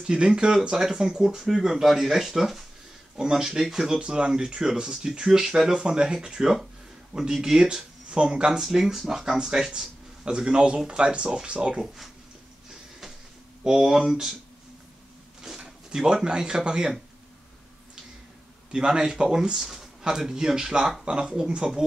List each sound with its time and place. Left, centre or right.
0.0 s speech: right
3.2 s speech: centre
4.0 s speech: right
8.6 s speech: centre; by 11.8 s right
13.7 s speech: centre
15.4 s speech: centre
18.7 s speech: centre